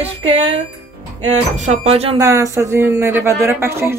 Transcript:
Porque só pode andar sozinho no elevador a partir